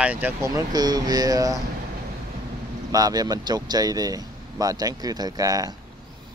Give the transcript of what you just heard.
អញ្ចឹងឃុំហ្នឹងគឺវាបាទវាមិនជោគជ័យទេបាទអញ្ចឹងគឺត្រូវការ។